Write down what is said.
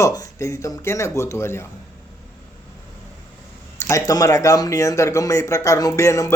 તેથી તમે કેને ગોતવા જાઓ? આજ તમારા ગામની અંદર ગમે એ પ્રકારનું બે નંબર.